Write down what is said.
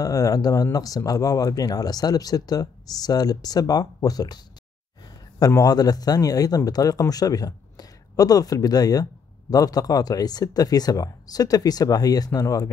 عندما نقسم 44 على سالب 6 سالب 7 وثلث. المعادلة الثانية أيضا بطريقة مشابهة، اضرب في البداية ضرب تقاطعي 6 في 7، 6 في 7 هي 42.